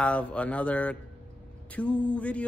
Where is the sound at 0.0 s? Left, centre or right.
Centre.